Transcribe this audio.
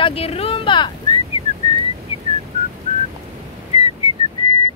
Rumba.